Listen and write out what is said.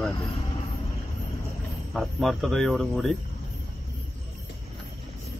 ആത്മാർത്ഥതയോടുകൂടി.